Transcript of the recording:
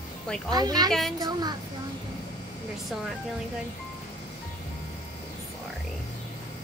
Like all weekend? I'm still not feeling good. You're still not feeling good? Sorry.